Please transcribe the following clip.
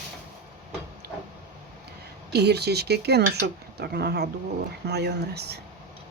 І гірчички кину, щоб так нагадувало майонез.